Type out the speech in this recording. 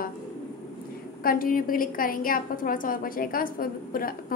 Continue पे click करेंगे, आपको थोड़ा सा और बचेगा, उस पर पूरा।